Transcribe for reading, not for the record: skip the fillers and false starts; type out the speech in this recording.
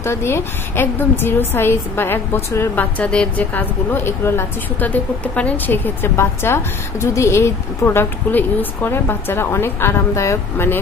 দিয়ে একদম zero size বা 1 বছরের বাচ্চাদের যে কাজগুলো, এগুলো লাচি সুতা দিয়ে করতে পারেন। সেক্ষেত্রে বাচ্চা যদি এই প্রোডাক্টগুলো ইউজ করে, বাচ্চারা অনেক আরামদায়ক। মানে।